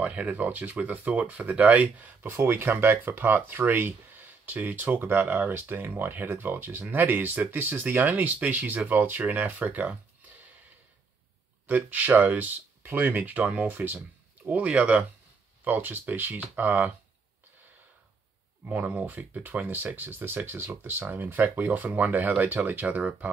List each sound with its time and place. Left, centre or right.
0.0 s speech: right
11.6 s speech: right
18.7 s speech: right